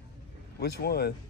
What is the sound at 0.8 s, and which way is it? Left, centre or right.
Speech, left.